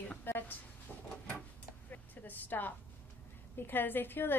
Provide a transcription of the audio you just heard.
But to the stop, because they feel that.